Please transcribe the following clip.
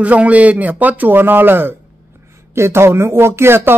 Zoo li niam Pob Tsuas no lawm. Ces thaum nws ua kiag tau.